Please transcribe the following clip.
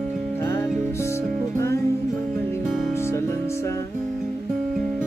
Halos ako ay mamalimos sa lansangan.